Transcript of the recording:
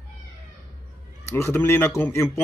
ويخدم لينا comme une.